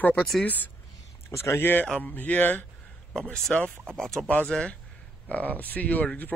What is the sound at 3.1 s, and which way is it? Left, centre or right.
Speech, centre.